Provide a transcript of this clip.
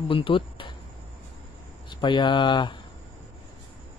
Buntut supaya.